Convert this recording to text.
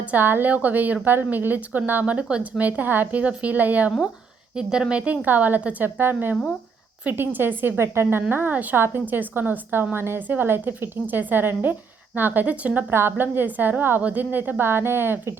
చాలే ఒక 1000 రూపాయలు మిగిలించుకున్నామని కొంచెం అయితే హ్యాపీగా ఫీల్ అయ్యాము ఇద్దరమైతే. ఇంకా వాళ్ళతో చెప్పాము మేము, ఫిట్టింగ్ చేసి పెట్టండి అన్న, షాపింగ్ చేసుకొని వస్తాము అనేసి. వాళ్ళైతే ఫిట్టింగ్ చేశారండి. నాకైతే చిన్న ప్రాబ్లం చేశారు. ఆ వదింది అయితే బాగానే ఫిట్టింగ్.